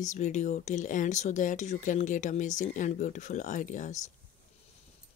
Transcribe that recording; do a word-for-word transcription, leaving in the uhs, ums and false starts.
This video till end so that you can get amazing and beautiful ideas.